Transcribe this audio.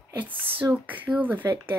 It's so cool if it did.